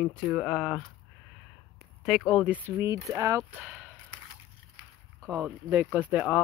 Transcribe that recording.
To take all these weeds out, because they are